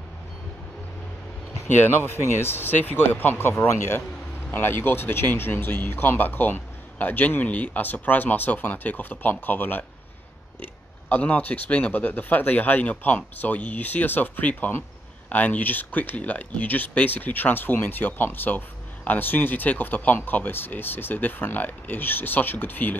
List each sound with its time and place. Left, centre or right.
1.9 s speech: left